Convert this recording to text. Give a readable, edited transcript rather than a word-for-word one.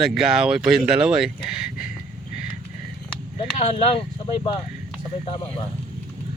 Nag-aaway pa yung dalawa eh. Dandahan lang, sabay ba? Sabay tama ba?